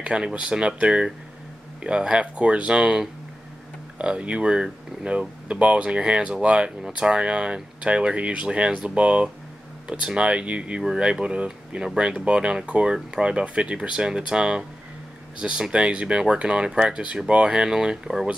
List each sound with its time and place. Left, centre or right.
0.0 s speech: centre